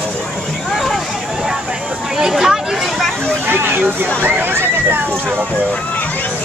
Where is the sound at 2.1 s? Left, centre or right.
Centre.